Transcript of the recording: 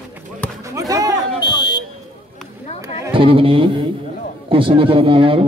फेरि पनि कुसुमेतिर।